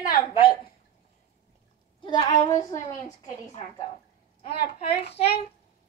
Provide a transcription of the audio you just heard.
Not vote. So that obviously means Kitty's not going. And a person.